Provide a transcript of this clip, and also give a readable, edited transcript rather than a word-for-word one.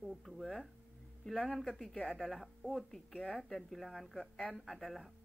U2, bilangan ketiga adalah U3, dan bilangan ke N adalah